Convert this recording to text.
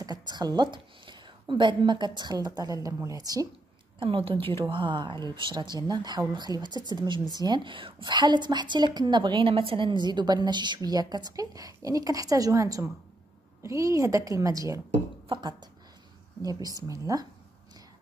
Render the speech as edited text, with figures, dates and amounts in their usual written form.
كتخلط، ومن بعد ما كتخلط على اللمولاتي كنوضو نديروها على البشرة ديالنا، نحاولوا نخليوها حتى تدمج مزيان. وفي حاله ما حتى الا كنا بغينا مثلا نزيدو بالنا شي شوية كتقيل، يعني كنحتاجوها نتوما غير هذاك الماء ديالو فقط. يا بسم الله.